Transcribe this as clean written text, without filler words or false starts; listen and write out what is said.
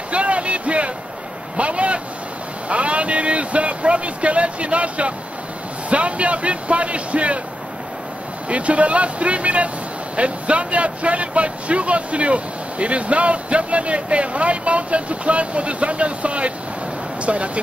Zero lead here. My words. And it is Promise Kelechi Nasha. Zambia being punished here into the last 3 minutes, and Zambia trailing by 2-0. It is now definitely a high mountain to climb for the Zambian side. I think.